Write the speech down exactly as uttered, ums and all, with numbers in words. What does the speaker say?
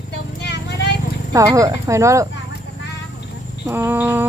จมยางมาได้ เอาเหอะเห็นว่าลูก อ๋อ